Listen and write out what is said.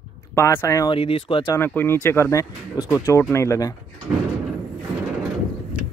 पास आएँ और यदि इसको अचानक कोई नीचे कर दें उसको चोट नहीं लगे।